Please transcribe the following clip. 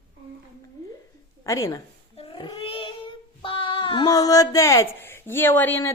Аріна. Риба. Молодець! Є у Аріни.